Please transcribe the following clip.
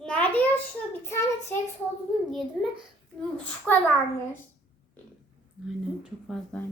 Nerede yaşıyor? Bir tane T-Rex olduğunu biliyordum ve şu kadarmış. Aynen, çok fazla.